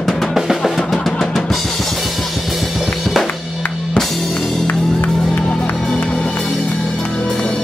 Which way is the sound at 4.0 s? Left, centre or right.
Centre.